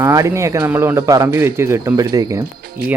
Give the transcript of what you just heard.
ആടിനെയൊക്കെ നമ്മൾ കൊണ്ട് പറമ്പിൽ വെച്ച് കെട്ടുമ്പോഴത്തേക്കിനും ഈ